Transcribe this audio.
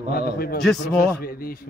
جسمه.